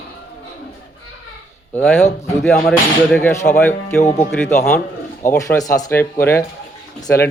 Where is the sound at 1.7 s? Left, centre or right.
Centre.